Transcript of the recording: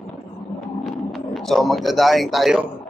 So magdadaing tayo.